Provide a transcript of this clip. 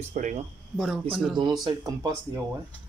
पड़ेगा। बराबर। इसमें दोनों साइड कंपास दिया हुआ है।